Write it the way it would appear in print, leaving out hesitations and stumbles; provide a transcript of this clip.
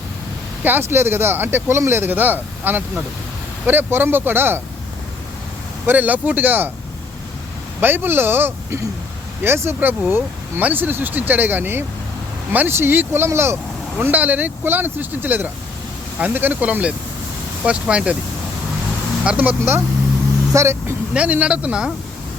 Caste లేదు కదా, అంటే కులం లేదు కదా అని అంటున్నాడు. ఒరే పొరంబోకోడా, ఒరే లఫూట్గా, బైబిల్లో యేసు ప్రభు మనిషిని సృష్టించాడే కానీ మనిషి ఈ కులంలో ఉండాలని కులాన్ని సృష్టించలేదురా. అందుకని కులం లేదు. ఫస్ట్ పాయింట్ అది. అర్థమవుతుందా? సరే, నేను నిన్ను అడుగుతున్నా.